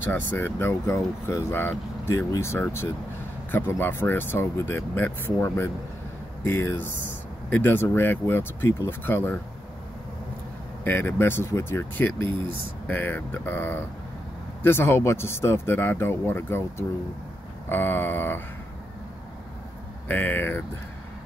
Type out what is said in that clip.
I said no go because I did research and a couple of my friends told me that metformin it doesn't react well to people of color, and it messes with your kidneys, and just a whole bunch of stuff that I don't want to go through. And